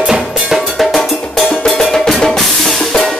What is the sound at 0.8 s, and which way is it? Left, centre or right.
Cowbell, centre.